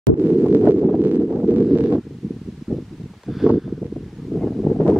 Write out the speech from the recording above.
(no speech)